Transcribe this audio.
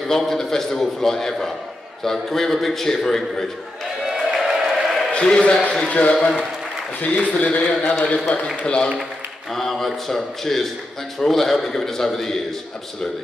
Involved in the festival for like ever. So can we have a big cheer for Ingrid? She is actually German. She used to live here, and now they live back in Cologne. But cheers. Thanks for all the help you've given us over the years. Absolutely.